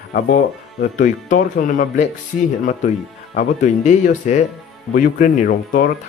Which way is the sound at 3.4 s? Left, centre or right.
Left.